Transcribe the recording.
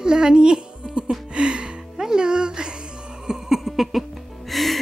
Lani. Hallo.